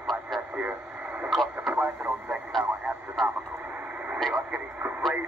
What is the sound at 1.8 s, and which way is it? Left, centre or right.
Radio, right.